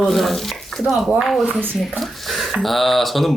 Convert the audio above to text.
맞아. 그동안 뭐 하고 지냈습니까? 아, 저는.